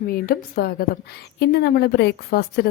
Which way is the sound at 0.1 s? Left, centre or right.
Left.